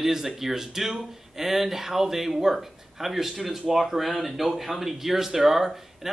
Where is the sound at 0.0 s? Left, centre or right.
Centre.